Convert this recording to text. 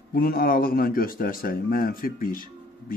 Bunun aralıqla göstərsək, mənfi 1,